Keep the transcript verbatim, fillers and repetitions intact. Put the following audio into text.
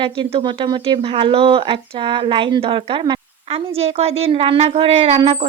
কিন্তু মোটামুটি ভালো একটা লাইন দরকার। মানে আমি যে কয়দিন রান্নাঘরে রান্না।